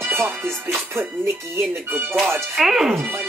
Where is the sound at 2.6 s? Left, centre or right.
Centre.